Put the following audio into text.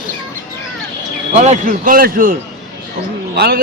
কলেসুর কলেসুর ভালো।